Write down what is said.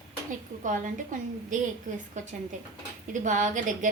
ఎక్కువ కావాలంటే కొద్దిగా ఎక్కువ వేసుకోవచ్చు అంతే. ఇది బాగా దగ్గర.